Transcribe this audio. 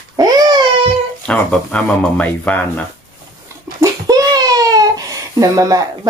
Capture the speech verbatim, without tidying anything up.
Eh. Ama, bab- ama Mama Ivana. Na mama.